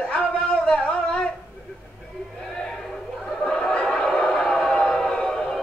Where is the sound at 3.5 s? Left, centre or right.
Centre.